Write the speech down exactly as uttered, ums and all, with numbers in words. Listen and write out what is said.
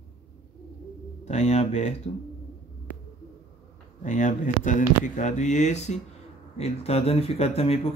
Tá em aberto. Tá em aberto, tá danificado. E esse, ele tá danificado também por